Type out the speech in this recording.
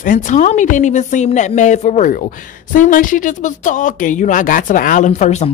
And Tommie didn't even seem that mad for real. Seemed like she just was talking. You know, I got to the island first. I'm